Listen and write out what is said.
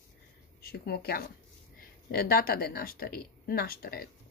Și cum o cheamă. Data de naștere.